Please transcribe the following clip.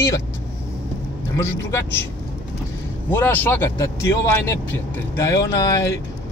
Ne možeš drugačije. Moraš lagat da ti je ovaj neprijatelj, da je onaj.